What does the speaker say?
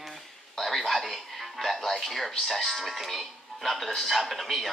Everybody that, like, you're obsessed with me. Not that this has happened to me.